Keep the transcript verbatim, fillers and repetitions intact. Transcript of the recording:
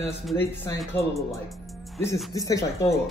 They the same color look like. This is this tastes like throw up.